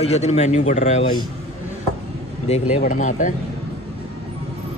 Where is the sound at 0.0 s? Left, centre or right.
Left.